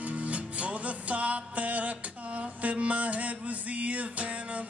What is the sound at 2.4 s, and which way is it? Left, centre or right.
Mantra, right.